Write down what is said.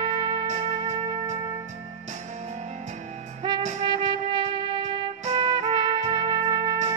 (no speech)